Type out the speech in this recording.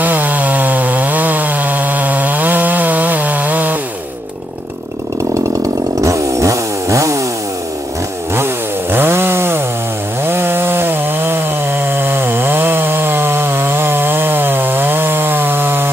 (no speech)